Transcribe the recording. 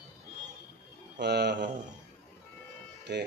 हाँ, ठीक।